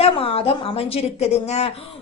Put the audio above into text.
மாதம் அமைஞ்சிருக்குதுங்க.